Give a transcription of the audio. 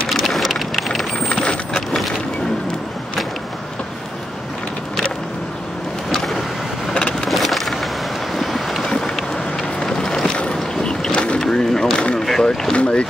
Just wondering, I wonder if I can make